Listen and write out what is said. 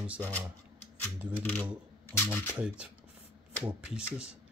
Those are individual on one plate, 4 pieces.